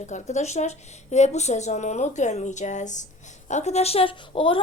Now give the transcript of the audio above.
Arkadaşlar ve bu sezon onu görmeyeceğiz. Arkadaşlar, Orhan.